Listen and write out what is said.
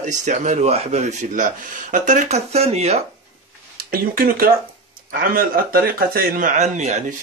استعمالها أحبابي في الله. الطريقة الثانية يمكنك عمل الطريقتين معا، يعني.